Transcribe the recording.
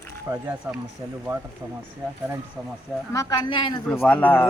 ప్రజా సమస్యలు, వాటర్ సమస్య, కరెంటు సమస్య. మాకు అన్ని ఆయన ఇప్పుడు వాళ్ళ.